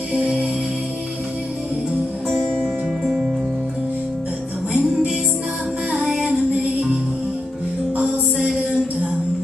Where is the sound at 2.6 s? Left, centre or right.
Centre.